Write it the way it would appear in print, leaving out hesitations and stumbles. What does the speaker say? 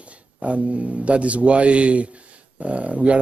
And that is why we are.